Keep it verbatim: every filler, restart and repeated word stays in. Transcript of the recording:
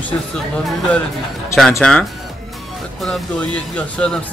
استقلال می‌بره دیگه. چند چند؟ فکر کنم دو یک یا شاید هم.